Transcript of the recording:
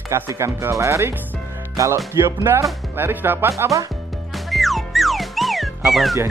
Kasihkan ke Lerix. Kalau dia benar, Lerix dapat apa? Apa hadiahnya?